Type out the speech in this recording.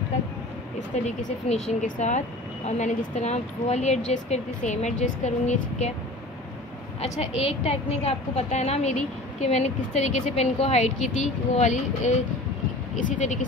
तक इस तरीके से फिनिशिंग के साथ। और मैंने जिस तरह वो वाली एडजस्ट करी थी सेम एडजस्ट करूँगी, ठीक है। अच्छा, एक टेक्निक आपको पता है ना मेरी कि मैंने किस तरीके से पेन को हाइड की थी, वो वाली इसी तरीके।